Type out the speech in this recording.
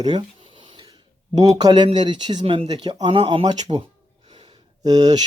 Bu kalemleri çizmemdeki ana amaç bu.